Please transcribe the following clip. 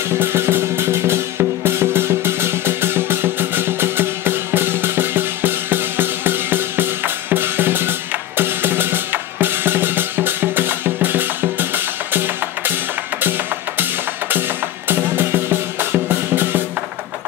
(no speech)